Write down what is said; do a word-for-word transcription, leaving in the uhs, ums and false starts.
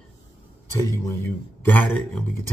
Tell you when you got it, and we can.